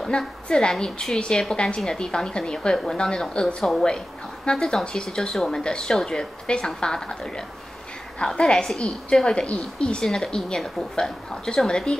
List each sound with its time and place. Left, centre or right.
0.1 s a woman's voice: centre